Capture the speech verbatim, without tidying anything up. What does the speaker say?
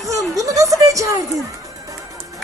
Bunu nasıl becerdin?